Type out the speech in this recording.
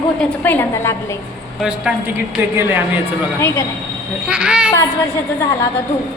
गोट्याचं पहिल्यांदा लागलंय. First time ticket पे केलंय आम्ही याचं बघा. आहे का नाही? 5 वर्षाचा झाला आता तू.